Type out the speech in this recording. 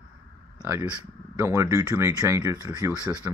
I just don't want to do too many changes to the fuel system.